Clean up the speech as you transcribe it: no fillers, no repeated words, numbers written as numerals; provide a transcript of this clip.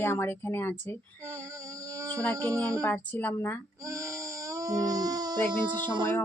আমার এখানে আছে। সোনাকে নিয়ে আমি পারছিলাম না। প্রেগনেন্সির সময়ও।